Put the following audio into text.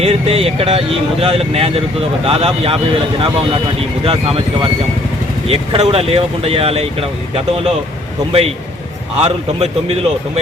చేరితే ఎక్కడ ఈ ముదిరాజులకు న్యాయం జరుగుతుందో, ఒక దాదాపు 50,000 జనాభా ఉన్నటువంటి ఈ ముదిరాజు సామాజిక వర్గం ఎక్కడ కూడా లేవకుండా చేయాలి. ఇక్కడ గతంలో 96, 99లో,